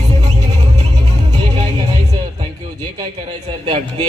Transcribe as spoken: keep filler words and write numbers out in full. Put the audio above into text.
जे काय करायचं, thank you, जे काय करायचं ते अगदी.